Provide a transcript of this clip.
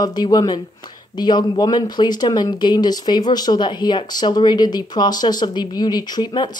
Of the women. The young woman pleased him and gained his favor so that he accelerated the process of the beauty treatments.